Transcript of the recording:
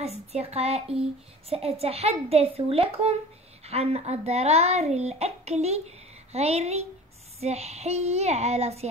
أصدقائي، سأتحدث لكم عن أضرار الأكل غير الصحي على.